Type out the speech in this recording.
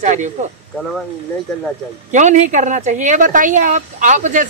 कर्मचारियों को कार्रवाई नहीं करना चाहिए। क्यों नहीं करना चाहिए ये बताइए आप। आप जैसे।